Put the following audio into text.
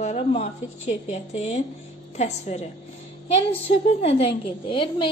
Müvafiq keyfiyyətin təsviri. Yəni söhbət nədən gedir?